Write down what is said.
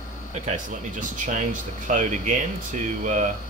Okay, so let me just change the code again to